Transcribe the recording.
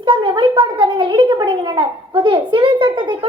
இஸ்லாமிய வழிபாடு தலங்கள் இடிக்கப்படுகின்றன. பொது சிவில் சட்டத்தை.